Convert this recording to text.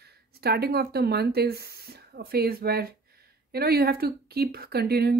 Starting of the month is a phase where you have to keep continuing.